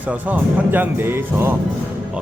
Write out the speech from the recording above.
있어서 현장 내에서.